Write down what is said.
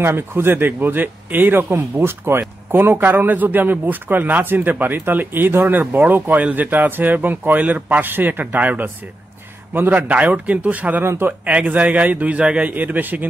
আমি খুঁজে দেখব যে এই রকম বুস্ট কয়েল কোনো কারণে যদি আমি বুস্ট কয়েল না চিনতে পারি, তাহলে এই ধরনের বড় কয়েল যেটা আছে এবং কয়েলের পাশেই একটা ডায়োড আছে। বন্ধুরা, ডায়োড কিন্তু সাধারণত এক জায়গায় দুই জায়গায় এর বেশি কিন্তু